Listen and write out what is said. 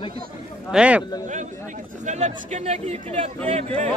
Ey. Tushgandan keyin yiqilyapti.